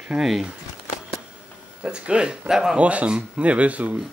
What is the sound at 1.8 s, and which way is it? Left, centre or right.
Speech, centre.